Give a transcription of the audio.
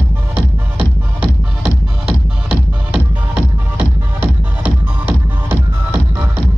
(no speech)